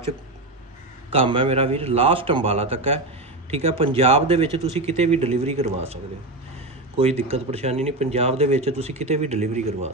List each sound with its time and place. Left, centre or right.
1.1 s speech: centre
7.0 s speech: centre